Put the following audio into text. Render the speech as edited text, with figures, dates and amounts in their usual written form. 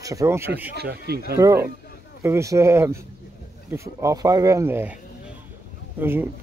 To film. Cracking But there was before, halfway round there, there was.